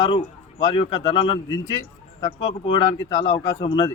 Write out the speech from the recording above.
వారి యొక్క ధరలను దించి తక్కువకు పోవడానికి చాలా అవకాశం ఉన్నది.